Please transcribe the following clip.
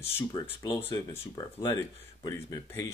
Super explosive and super athletic, but he's been patient.